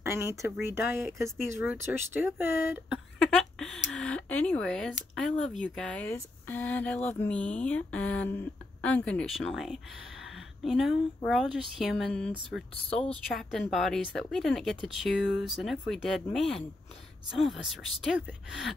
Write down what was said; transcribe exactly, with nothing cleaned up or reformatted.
I need to re-dye it because these roots are stupid. Anyways, I love you guys, and I love me, and unconditionally. You know, we're all just humans. We're souls trapped in bodies that we didn't get to choose. And if we did, man, some of us were stupid.